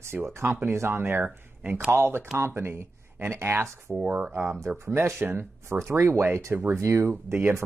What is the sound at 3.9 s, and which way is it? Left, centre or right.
Speech, centre.